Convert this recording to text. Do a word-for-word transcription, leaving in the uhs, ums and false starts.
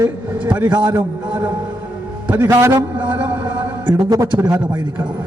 പരിഹാരം പരിഹാരം ഇടതുപക്ഷ പരിഹാരമായിരിക്കണം.